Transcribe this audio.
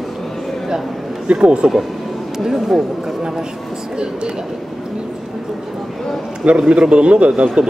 Да. И какого сока? Да любого, как на ваш вкус. Народу в метро было много, на автобус.